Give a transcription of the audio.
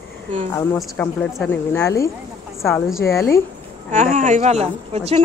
Almost complaints అన్ని వినాలి, solve చేయాలి. ఇవాళ.